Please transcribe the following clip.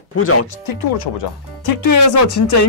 보자. 틱톡으로 쳐보자. 틱톡에서 진짜.